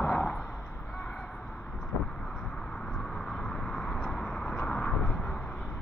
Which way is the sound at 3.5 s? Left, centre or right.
Centre.